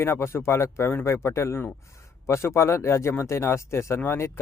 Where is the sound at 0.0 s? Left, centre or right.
Left.